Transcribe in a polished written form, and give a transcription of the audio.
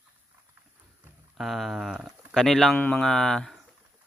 Kanilang mga